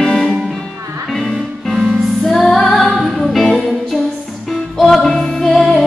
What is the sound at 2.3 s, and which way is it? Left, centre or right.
Music, centre.